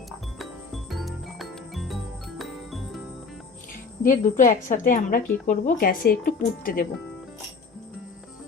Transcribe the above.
দিয়ে দুটো একসাথে আমরা কি করব, গ্যাসে একটু পুড়তে দেব।